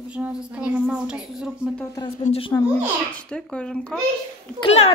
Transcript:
Dobrze, zostało nam mało czasu, zróbmy to. Teraz będziesz na mnie szyć, ty, koleżanko? Klara!